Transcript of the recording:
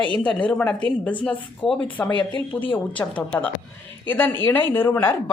இந்த நிறுவனத்தின் business Covid சமயத்தில் புதிய உச்சம் தொட்டது. இதன் இணை நிறுவனர்.